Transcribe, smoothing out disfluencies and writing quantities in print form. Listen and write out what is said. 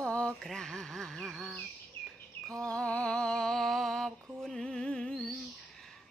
อกราบ ขอบคุณ